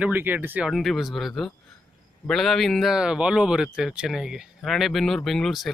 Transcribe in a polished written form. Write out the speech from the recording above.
WKRTC ordinary bus ಬರೋದು. ಬೆಳಗಾವಿಯಿಂದ Volvo ಬರುತ್ತೆ ಚೆನ್ನೈಗೆ, ರಾಣೆಬೆನ್ನೂರು, ಬೆಂಗಳೂರು, ಸೇಲಂ.